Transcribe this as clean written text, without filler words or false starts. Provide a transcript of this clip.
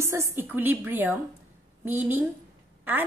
Equilibrium, meaning and